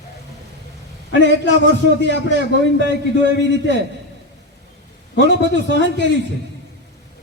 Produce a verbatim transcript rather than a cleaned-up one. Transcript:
અને એટલા વર્ષોથી આપણે ગોવિંદભાઈ કીધું એવી રીતે ઘણું બધું સહન કર્યું છે.